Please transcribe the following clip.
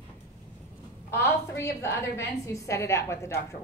All three of the other vents, you set it at what the doctor